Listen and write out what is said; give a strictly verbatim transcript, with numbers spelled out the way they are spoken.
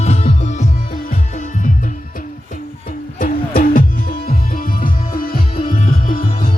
(no speech)